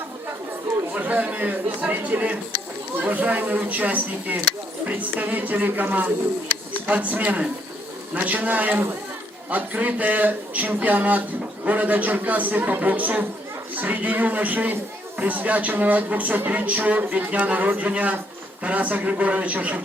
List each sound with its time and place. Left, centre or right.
0.9 s a man's voice: right